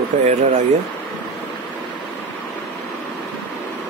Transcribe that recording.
का एरर आ गया।